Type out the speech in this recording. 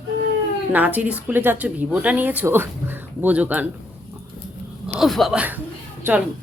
নাচের স্কুলে যাচ্ছ, ভিভোটা নিয়েছো, বোঝো কান। ও বাবা, চল।